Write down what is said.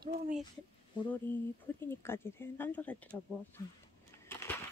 크로미, 오로리, 푸디니까지 3조 세트 다 모았습니다.